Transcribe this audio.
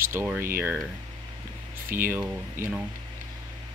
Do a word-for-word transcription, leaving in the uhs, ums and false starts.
Story or feel, you know.